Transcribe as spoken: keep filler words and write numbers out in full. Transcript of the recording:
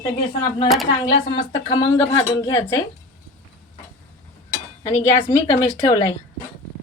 तर बेसन आपल्याला चांगला असं मस्त खमंग भाजून घ्यायचं आहे आणि गॅस मी कमीच ठेवला आहे.